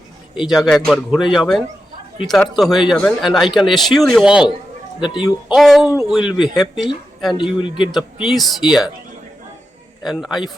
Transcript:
এই জায়গায় একবার ঘুরে যাবেন, কৃতার্থ হয়ে যাবেন। And I can assure you all that you all will be happy and you will get the peace here. And I